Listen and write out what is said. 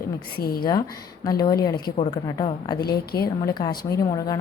Mix ചെയ്യുക. നല്ലപോലെ ഇളക്കി കൊടുക്കണം കേട്ടോ. അതിലേക്ക് നമ്മൾ കാശ്മീരി മുളകാണ്.